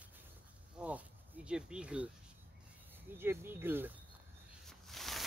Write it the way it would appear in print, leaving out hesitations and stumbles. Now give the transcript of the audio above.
O, idzie Beagle. Idzie Beagle.